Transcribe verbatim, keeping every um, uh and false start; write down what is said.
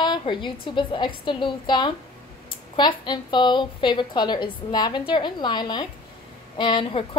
Her YouTube is Xdeluca. Craft info, favorite color is lavender and lilac. And her